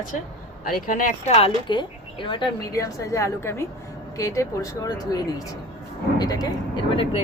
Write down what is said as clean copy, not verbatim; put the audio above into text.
আছে। আর এখানে একটা আলুকে, এরকম একটা মিডিয়াম সাইজের আলুকে আমি কেটে পরিষ্কার করে ধুয়ে নিয়েছি। এটাকে এরকম একটা।